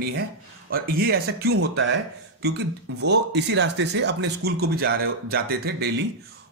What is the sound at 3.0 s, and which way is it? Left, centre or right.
Speech, right.